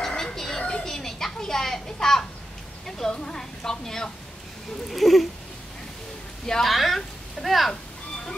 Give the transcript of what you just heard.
Miếng chiên, chú chiên này chắc thấy ghê, biết sao? Chất lượng hả hai? Bọt nhiều. Giờ. Dạ, biết không?